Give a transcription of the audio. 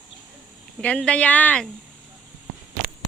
Ganda yan.